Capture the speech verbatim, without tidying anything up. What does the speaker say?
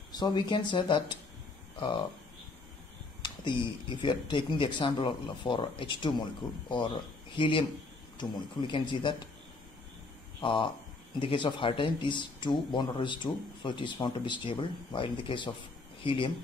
So we can say that uh, the if you are taking the example for H two molecule or helium two molecule, we can see that uh, in the case of hydrogen it is two, bond order is two, so it is found to be stable, while in the case of helium